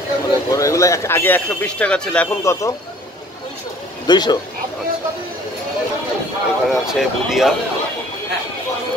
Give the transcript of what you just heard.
অনেক বড়। এগুলো আগে 120 টাকা ছিল, এখন কত? 200। আচ্ছা। এখানে আছে বুদিয়া।